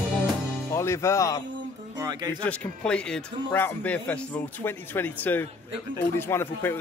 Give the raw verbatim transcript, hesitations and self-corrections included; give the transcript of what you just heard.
Oliver. All right, we've just completed Broughton Beer Festival twenty twenty-two. All these wonderful people.